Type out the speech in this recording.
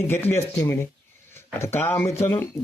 घेतली असती म्हणे. आता का मित्रांनो?